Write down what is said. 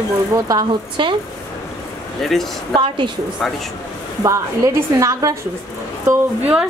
বলবো তা হচ্ছে ladies party shoes party shoe বা লেডিস নাগরা শুজ। তো ভিউয়ার্স।